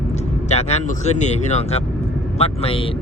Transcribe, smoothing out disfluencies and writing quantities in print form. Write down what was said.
จากงานเมื่อคืนนี่พี่น้องครับ วัดใหม่